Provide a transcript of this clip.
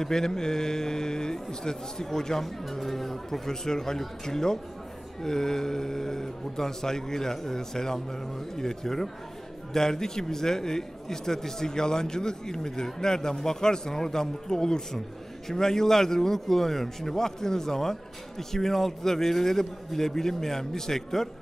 Benim istatistik hocam Profesör Haluk Cillov, buradan saygıyla selamlarımı iletiyorum. Derdi ki bize istatistik yalancılık ilmidir. Nereden bakarsan oradan mutlu olursun. Şimdi ben yıllardır bunu kullanıyorum. Şimdi baktığınız zaman 2006'da verileri bile bilinmeyen bir sektör.